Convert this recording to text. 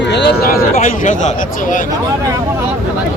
22,000।